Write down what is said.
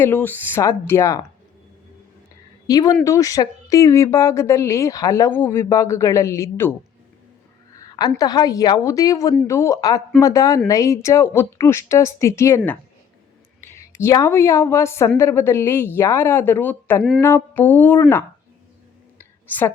ಸಾಧ್ಯ. ಈ ಒಂದು ಶಕ್ತಿ ವಿಭಾಗದಲ್ಲಿ ಹಲವು ವಿಭಾಗಗಳಲ್ಲಿದ್ದು, ಅಂತಹ ಯಾವುದೇ ಒಂದು ಆತ್ಮದ ನೈಜ ಉತ್ಕೃಷ್ಟ ಸ್ಥಿತಿಯನ್ನು ಯಾವ ಯಾವ ಸಂದರ್ಭದಲ್ಲಿ ಯಾರಾದರೂ ತನ್ನ ಪೂರ್ಣ.